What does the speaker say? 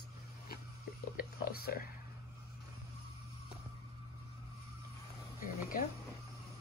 A little bit closer. There we go.